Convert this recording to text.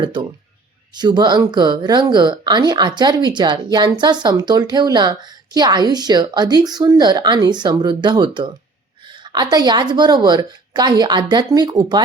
घडतो. शुभ अंक, रंग आणि आचार विचार यांचा समतोल ठेवला की आयुष्य अधिक सुंदर आणि समृद्ध होतं. आता याचबरोबर काही आध्यात्मिक उपाय.